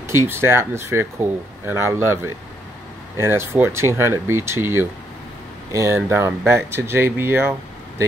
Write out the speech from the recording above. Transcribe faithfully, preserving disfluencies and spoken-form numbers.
Keeps the atmosphere cool, and I love it. And that's fourteen hundred B T U. And um, back to J B L. They